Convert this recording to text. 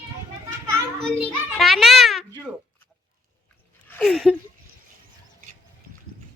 Rana.